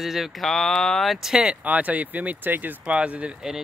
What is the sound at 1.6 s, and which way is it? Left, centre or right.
Speech, right.